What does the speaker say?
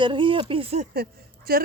ചെറിയ പീസ്. ചെറിയ.